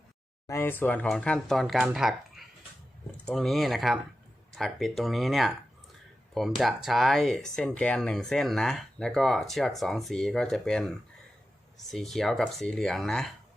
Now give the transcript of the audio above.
ในส่วนของขั้นตอนการถัก ตรงนี้นะครับ ถักปิดตรงนี้เนี่ย ผมจะใช้เส้นแกน1เส้นนะ แล้วก็เชือก2สีก็จะเป็น สีเขียวกับสีเหลืองนะ